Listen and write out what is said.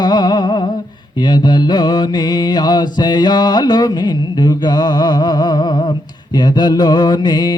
ఎదలోని ఆశయాలు మెండుగా, ఎదలోని.